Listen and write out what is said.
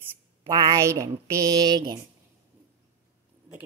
It's wide and big, and look at